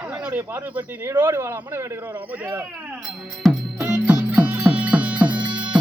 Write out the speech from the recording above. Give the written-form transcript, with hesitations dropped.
அண்ணனுடைய பார்வை பற்றி நீடோடி வாழ அம்மனை வேண்டுகிறோம். ராமஜெயம்.